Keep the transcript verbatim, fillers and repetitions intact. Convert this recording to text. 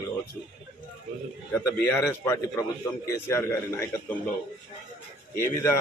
కావచ్చు, గత BRS party ప్రభుత్వం కేసీఆర్ గారి నాయకత్వంలో ఏ విధ.